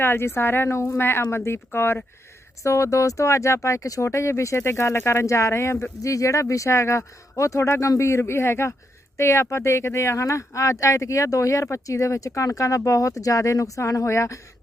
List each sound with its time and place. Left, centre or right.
0.0 s a woman's voice: left
0.8 s speech: left
1.0 s a woman's voice: left
2.6 s speech: left
6.0 s speech: left